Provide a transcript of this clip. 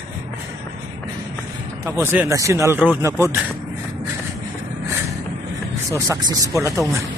Tapos yan, National Road na pod. So successful atong.